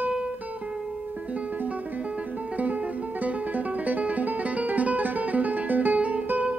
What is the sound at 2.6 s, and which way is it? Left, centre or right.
Music, right.